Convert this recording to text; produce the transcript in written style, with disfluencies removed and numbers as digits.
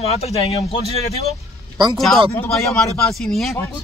वहाँ तक जाएंगे हम। कौन सी जगह थी वो? पंखू टॉप। तो भाई हमारे पास ही नहीं है।